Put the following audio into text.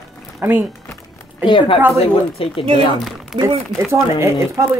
I mean, you could probably wouldn't take it down. It's probably.